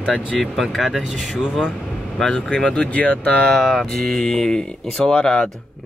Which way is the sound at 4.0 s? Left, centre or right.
Centre.